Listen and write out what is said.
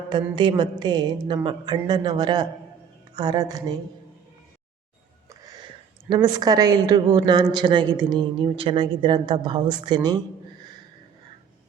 ತಂದೆ ಮತ್ತು ನಮ್ಮ ಅಣ್ಣನವರ ಆರಾಧನೆ. ನಮಸ್ಕಾರ ಎಲ್ರಿಗೂ, ನಾನು ಚೆನ್ನಾಗಿದ್ದೀನಿ, ನೀವು ಚೆನ್ನಾಗಿದ್ದೀರಾ ಅಂತ ಭಾವಿಸ್ತೀನಿ.